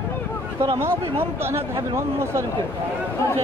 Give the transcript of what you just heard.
ترى ما في، ما هناك حبل، ما موصل يمكن.